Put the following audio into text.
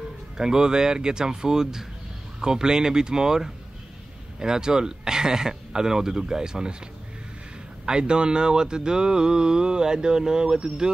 Can go there, get some food, complain a bit more, and that's all. I don't know what to do, guys, honestly. I don't know what to do. I don't know what to do.